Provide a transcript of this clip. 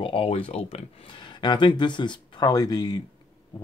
Will always open. And I think this is probably the